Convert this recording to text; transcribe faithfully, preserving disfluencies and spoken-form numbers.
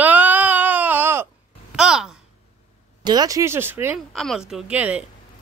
Oh! Ah! Did that change the screen? I must go get it.